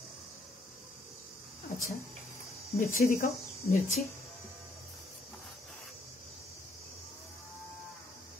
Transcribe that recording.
अच्छा, मिर्ची दिखाओ, मिर्ची।